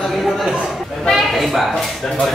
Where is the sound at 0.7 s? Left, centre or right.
Centre.